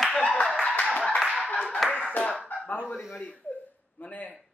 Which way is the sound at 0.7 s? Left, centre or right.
Left.